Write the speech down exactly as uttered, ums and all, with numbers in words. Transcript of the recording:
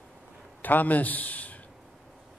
Thomas.